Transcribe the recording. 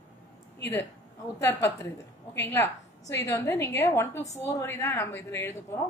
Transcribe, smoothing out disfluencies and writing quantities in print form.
இது உத்தர் பத்ர் இது. ஓகேங்களா? ஸோ இது வந்து நீங்கள் 1 to 4 வரை தான் நம்ம இதில் எழுத போகிறோம்.